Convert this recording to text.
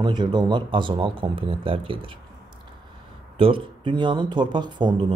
Ona görə də onlar azonal komponentlər gedir. 4. Dünyanın torpaq fondunun